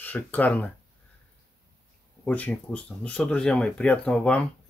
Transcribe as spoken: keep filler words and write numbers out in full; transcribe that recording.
Шикарно. Очень вкусно. Ну что, друзья мои, приятного вам.